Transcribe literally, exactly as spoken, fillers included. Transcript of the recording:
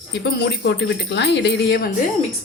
இப்போ மூடி போட்டு விட்டுக்கலாம். இடையிடையே வந்து மிக்ஸ்.